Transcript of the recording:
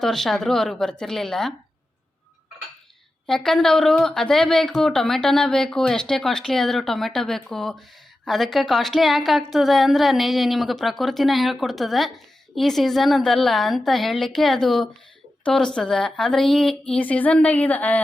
ವರ್ಷ ಆದರೂ ಅವ್ರಿಗೆ ಬರ್ತಿರಲಿಲ್ಲ. ಯಾಕಂದ್ರೆ ಅವರು ಅದೇ ಬೇಕು, ಟೊಮೆಟೊನೇ ಬೇಕು, ಎಷ್ಟೇ ಕಾಸ್ಟ್ಲಿ ಆದರೂ ಟೊಮೆಟೊ ಬೇಕು. ಅದಕ್ಕೆ ಕಾಸ್ಟ್ಲಿ ಯಾಕೆ ಆಗ್ತದೆ ಅಂದ್ರೆ ನಿಮಗೆ ಪ್ರಕೃತಿನ ಹೇಳ್ಕೊಡ್ತದೆ, ಈ ಸೀಸನದಲ್ಲ ಅಂತ ಹೇಳಲಿಕ್ಕೆ ಅದು ತೋರಿಸ್ತದೆ. ಆದರೆ ಈ ಸೀಸನ್ದಾಗ ಇದು.